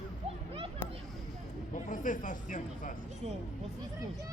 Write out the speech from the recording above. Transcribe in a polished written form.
Попроси, Саш, стенку, Саш. Все, по свисточку.